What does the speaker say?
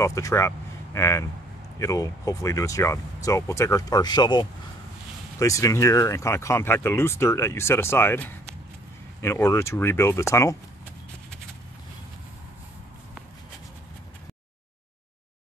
Off the trap, and it'll hopefully do its job. So we'll take our shovel, place it in here, and kind of compact the loose dirt that you set aside in order to rebuild the tunnel.